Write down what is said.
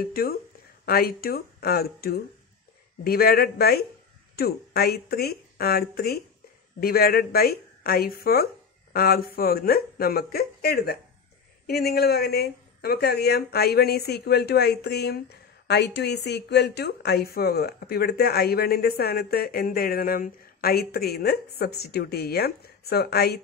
To I2 R2 divided by 2 I3 R3 divided by I4 R4 എന്ന് നമുക്ക് എഴുതാം. ഇനി നിങ്ങൾ പറഞ്ഞേ, നമുക്കറിയാം I1 is equal to I3യും I2 is equal to I4. അപ്പൊ ഇവിടുത്തെ ഐ വണ്ണിന്റെ സ്ഥാനത്ത് എന്തെഴുതണം? I3 എന്ന് സബ്സ്റ്റിറ്റ്യൂട്ട് ചെയ്യാം. So I.